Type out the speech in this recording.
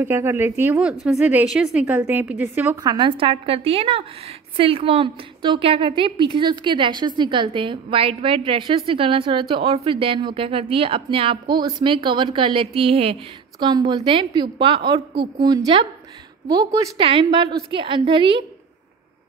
क्या कर लेती है वो, उसमें से रेशेस निकलते हैं, जिससे वो खाना स्टार्ट करती है ना सिल्क वॉर्म, तो क्या करती है पीछे से उसके रैशेस निकलते हैं, white white rashes निकलना शुरू होते हैं और फिर then वो क्या करती है अपने आप को उसमें कवर कर लेती है। उसको हम बोलते हैं प्यूपा और कुकून। जब वो कुछ टाइम बाद उसके अंदर ही।